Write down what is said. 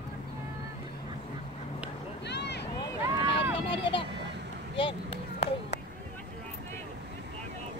Bien.